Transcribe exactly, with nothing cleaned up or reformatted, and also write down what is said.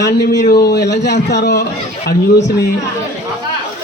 దాన్ని మీరు ఎలా చేస్తారో ఆ న్యూస్ని.